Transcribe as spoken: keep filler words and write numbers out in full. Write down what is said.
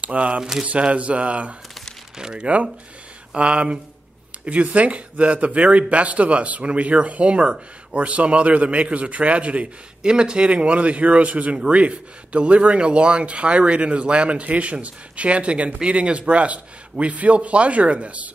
Um, he says, uh, there we go. Um, if you think that the very best of us, when we hear Homer or some other of the makers of tragedy, imitating one of the heroes who's in grief, delivering a long tirade in his lamentations, chanting and beating his breast, we feel pleasure in this.